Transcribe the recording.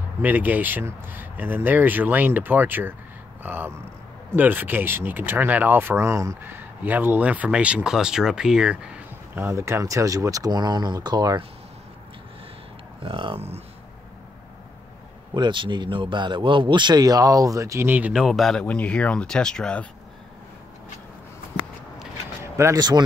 mitigation. And then there is your lane departure notification. You can turn that off or on. You have a little information cluster up here that kind of tells you what's going on on the car. What else you need to know about it? Well, we'll show you all that you need to know about it when you're here on the test drive. But I just wanted